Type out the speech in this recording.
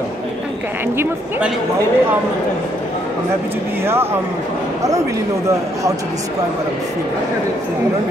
Okay, and you, Mofokeng? Well, I'm happy to be here. I don't really know how to describe what I'm feeling. I don't.